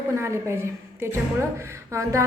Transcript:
पण आले पाहिजे. त्याच्यामुळं.